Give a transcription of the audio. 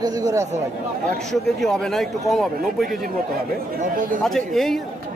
KG করে আছে ভাই। 100 কেজি হবে না, একটু কম হবে, 90 কেজির মতো হবে। আচ্ছা, এই